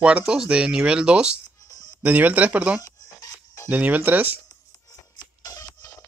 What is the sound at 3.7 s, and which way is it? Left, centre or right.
Speech, right.